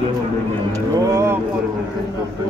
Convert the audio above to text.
Yo'q.